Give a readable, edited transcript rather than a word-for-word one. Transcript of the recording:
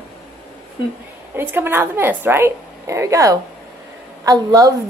And he's coming out of the mist, right? There we go. I love